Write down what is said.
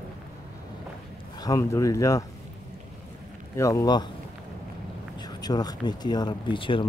Elhamdulillah. Ja Allah. Šućur rahmeti, ja Rabbi, ćer.